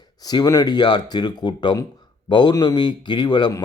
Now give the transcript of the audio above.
சிவனடியார் திருக்கூட்டம் பௌர்ணமி கிரிவலம்.